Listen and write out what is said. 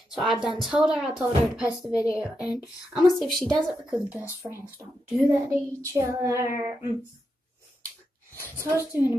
So I've done told her, I told her to post the video, and I'm gonna see if she does it because best friends don't do that to each other. So I was doing